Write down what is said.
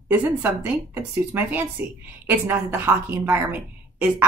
isn't something that suits my fancy. It's not that the hockey environment is